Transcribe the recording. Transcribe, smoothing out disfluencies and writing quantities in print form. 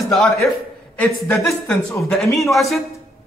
The RF? It's the distance of the amino acid.